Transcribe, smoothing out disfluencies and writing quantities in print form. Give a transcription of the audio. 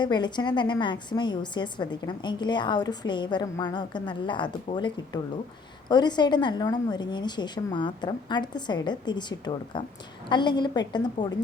വെളിച്ചെണ്ണ തന്നെ maximum use ചെയ്യാൻ ശ്രദ്ധിക്കണം, എങ്കിലേ ആ ഒരു ഫ്ലേവറും മണമൊക്കെ നല്ല അതുപോലെ കിട്ടുള്ളൂ. ഒരു സൈഡ് നല്ലോണം മുരിഞ്ഞതിന് ശേഷം മാത്രം അടുത്ത സൈഡ് തിരിച്ചിട്ട് കൊടുക്കാം. അല്ലെങ്കിൽ പെട്ടെന്ന് പൊടിഞ്ഞ്.